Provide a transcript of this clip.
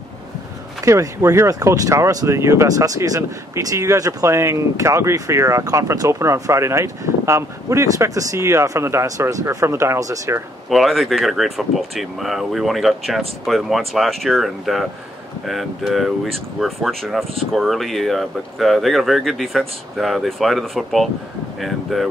Okay, we're here with Coach Towriss of the U of S Huskies, and BT, you guys are playing Calgary for your conference opener on Friday night. What do you expect to see from the Dinosaurs, or from the Dinos this year? Well, I think they got a great football team. We only got a chance to play them once last year, and we were fortunate enough to score early, but they got a very good defense. They fly to the football, and